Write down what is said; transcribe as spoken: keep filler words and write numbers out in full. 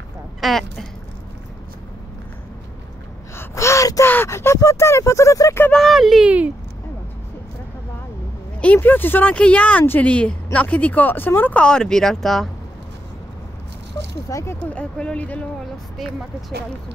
Eh. Guarda, la fontana è fatta da tre cavalli! Eh, ma sì, tre cavalli. In più ci sono anche gli angeli. No, che dico, sembrano corvi in realtà. Forse sai che è quello lì dello lo stemma che c'era lì sul